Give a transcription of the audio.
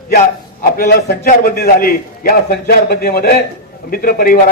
या आपल्याला संचारबंदी झाली, या संचारबंदीमध्ये मित्र परिवार.